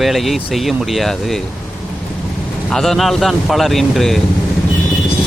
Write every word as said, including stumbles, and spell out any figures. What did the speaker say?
வேலையை செய்ய முடியாது. அதனால்தான் பலர் இன்று.